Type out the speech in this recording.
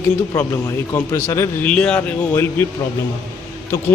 কিন্তু প্রবলেম হয়, এই কম্প্রেসারের রিলে আর ওয়েলবির প্রবলেম হয়। তো।